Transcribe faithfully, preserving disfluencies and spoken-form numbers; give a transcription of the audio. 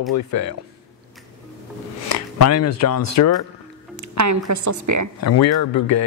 Probably fail. My name is John Stewart. I am Crystal Spear. And we are Bugei.